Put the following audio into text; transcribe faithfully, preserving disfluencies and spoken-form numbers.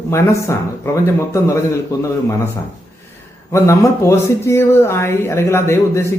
മനസ്സാണ്. പ്രപഞ്ചം മൊത്തം നിറഞ്ഞു നിൽക്കുന്ന ഒരു മനസ്സാണ്. അപ്പം നമ്മൾ പോസിറ്റീവ് ആയി അല്ലെങ്കിൽ ആ ദൈവം ഉദ്ദേശിക്കുന്ന.